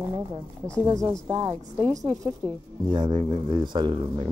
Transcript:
Over. But see, there's those bags. They used to be 50. Yeah, they decided to make